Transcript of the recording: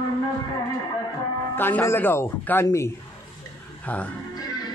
कान में लगाओ, कान में। हाँ।